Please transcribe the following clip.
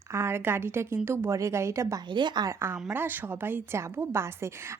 আর গাড়িটা কিন্তু বরের গাড়িটা বাইরে, আর আমরা সবাই যাব বাসে।